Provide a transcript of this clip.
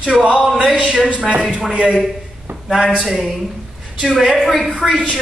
To all nations, Matthew 28:19. To every creature.